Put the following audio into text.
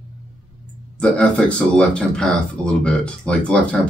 the ethics of the left-hand path a little bit. Like the left-hand